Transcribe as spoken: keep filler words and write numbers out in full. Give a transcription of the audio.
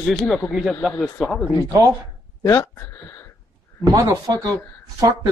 Will ich nicht mal gucken, nicht, dass das zu hart ist. Bin ich drauf? Ja. Motherfucker, fuck the.